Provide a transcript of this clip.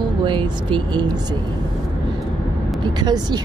Always be easy because